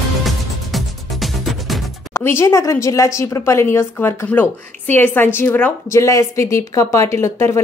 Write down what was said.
విజయనగరం జిల్లా చీపురుపల్లి నియోజకవర్గంలో సిఐ సంజీవరావు, జిల్లా ఎస్పీ దీపికా పాటిల్ ఉత్తర్వుల.